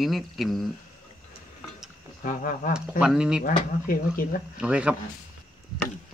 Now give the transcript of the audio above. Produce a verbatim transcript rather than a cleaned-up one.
นิดๆกลิ่น พอพอพอ ควันนิด ว่ามาพี่มากินแล้ว ๆโอเคครับ